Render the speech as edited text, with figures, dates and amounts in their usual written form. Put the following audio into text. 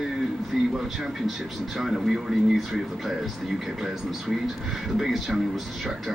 The World Championships in China, we already knew three of the players, the UK players and the Swede. The biggest challenge was to track down